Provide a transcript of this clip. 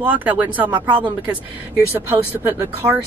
Walk, that wouldn't solve my problem because you're supposed to put the car